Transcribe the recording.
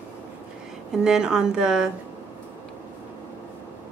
And then on the